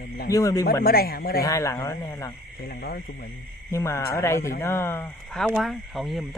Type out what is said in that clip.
Nhưng mà đi mình mới đây hả? Mới đây hai lần đó, hai lần. Thì lần đó nói chung là nhưng mà ở đây thì nó phá quá, hầu như mình.